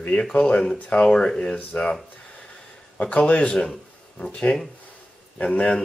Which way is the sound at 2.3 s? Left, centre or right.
Left.